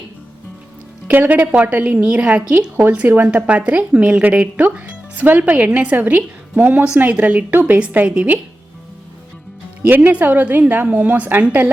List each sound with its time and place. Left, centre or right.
1.1 s a woman's voice: right; by 8.3 s centre
9.8 s a woman's voice: right